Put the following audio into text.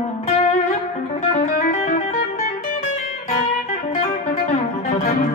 (no speech)